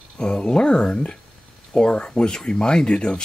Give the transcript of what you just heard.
Learned, or was reminded of